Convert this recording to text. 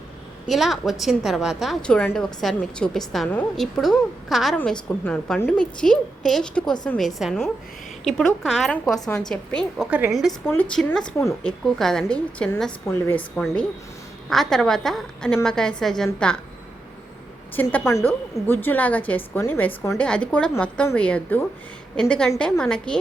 ఇలా వచ్చిన తర్వాత చూడండి, ఒకసారి మీకు చూపిస్తాను. ఇప్పుడు కారం వేసుకుంటున్నాను. పండుమిర్చి టేస్ట్ కోసం వేసాను. ఇప్పుడు కారం కోసం అని చెప్పి ఒక 2 స్పూన్లు, చిన్న స్పూను, ఎక్కువ కాదండి, చిన్న స్పూన్లు వేసుకోండి. ఆ తర్వాత నిమ్మకాయ సైజ్ అంతా చింతపండు గుజ్జులాగా చేసుకొని వేసుకోండి. అది కూడా మొత్తం వేయొద్దు, ఎందుకంటే మనకి.